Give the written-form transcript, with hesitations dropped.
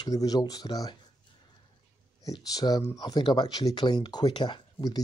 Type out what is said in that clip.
With the results today. It's I think I've actually cleaned quicker with the